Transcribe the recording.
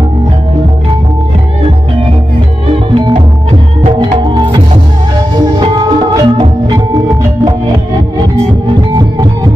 (no speech)